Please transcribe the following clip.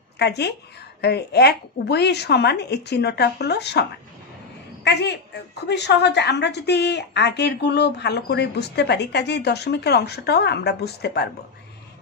কাজে এক উভয়ই সমান, এই চিহ্নটা হলো সমান। কাজে খুবই সহজ, আমরা যদি আগেরগুলো ভালো করে বুঝতে পারি কাজে দশমিকের অংশটাও আমরা বুঝতে পারবো।